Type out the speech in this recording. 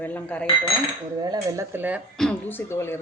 வெல்லம் கரையட்டும். ஒரு வேளை வெல்லத்தில் ஊசி துகள்.